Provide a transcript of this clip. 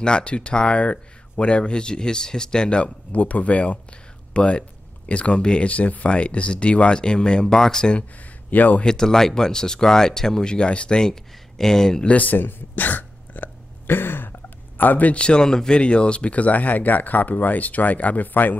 Not too tired, whatever, his stand up will prevail. But it's gonna be an interesting fight. This is D-Wise MMA and Boxing. Yo, hit the like button, subscribe, tell me what you guys think, and listen. I've been chill on the videos because I had got copyright strike. I've been fighting.